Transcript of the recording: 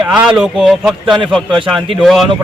આ લોકો ફક્ત અને ફક્ત શાંતિ ડોળવાનો.